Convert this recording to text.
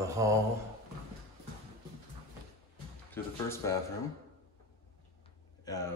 The hall to the first bathroom.